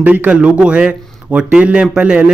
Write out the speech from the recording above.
Hyundai का लोगो है और टेल लैम्प पहले।